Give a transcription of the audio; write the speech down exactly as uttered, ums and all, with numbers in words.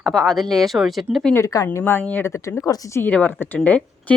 അപ്പോൾ അതിൽ ലേശം ഒഴിച്ചിട്ടുണ്ട്. പിന്നെ ഒരു കണ്ണിമാങ്ങ എടുത്തിട്ടുണ്ട്, കുറച്ച് ചീര വറുത്തിട്ടുണ്ട്.